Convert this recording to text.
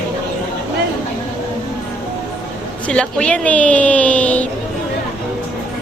Sila Kuya Nate.